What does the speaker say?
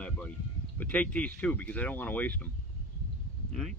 That, buddy. But take these two because I don't want to waste them. All right?